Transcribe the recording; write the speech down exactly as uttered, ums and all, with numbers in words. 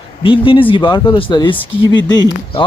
Bildiğiniz gibi arkadaşlar eski gibi değil.